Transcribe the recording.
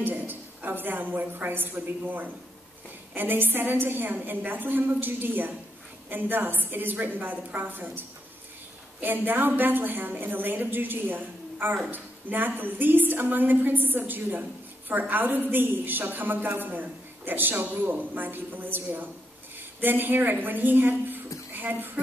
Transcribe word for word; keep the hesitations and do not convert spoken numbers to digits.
Of them where Christ would be born. And they said unto him, In Bethlehem of Judea, and thus it is written by the prophet, And thou, Bethlehem, in the land of Judea, art not the least among the princes of Judah, for out of thee shall come a governor that shall rule my people Israel. Then Herod, when he had had